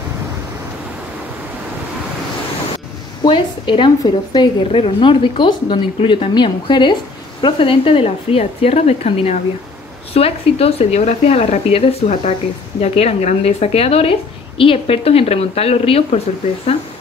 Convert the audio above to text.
Pues eran feroces guerreros nórdicos, donde incluyo también a mujeres, procedentes de las frías tierras de Escandinavia. Su éxito se dio gracias a la rapidez de sus ataques, ya que eran grandes saqueadores y expertos en remontar los ríos por sorpresa.